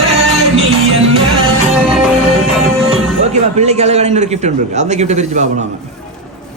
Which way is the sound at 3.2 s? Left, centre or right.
Centre.